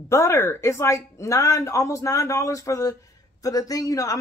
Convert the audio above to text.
Butter, it's like almost $9 for the thing. You know,